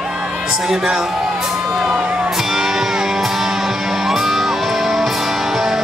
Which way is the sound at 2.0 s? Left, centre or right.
Right.